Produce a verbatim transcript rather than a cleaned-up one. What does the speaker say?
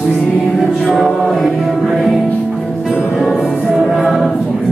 See the joy you bring to those around you.